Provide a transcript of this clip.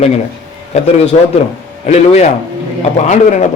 பிள்ளைங்களை. கர்த்தருக்கு சோத்திரம். அல்லேலூயா. அப்போ ஆண்டவர் என்ன